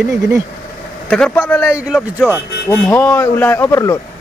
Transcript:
Kini, kini. Tæ kyrpad la leh ya ki lok ki jor, wym hoi u lai overload.